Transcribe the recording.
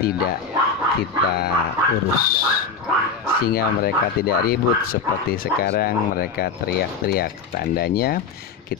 Tidak kita urus, sehingga mereka tidak ribut seperti sekarang mereka teriak-teriak. Tandanya kita.